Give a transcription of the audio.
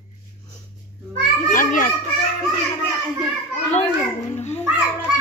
Agyat.